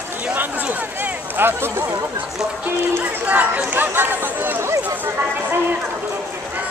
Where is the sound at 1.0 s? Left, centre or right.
Right.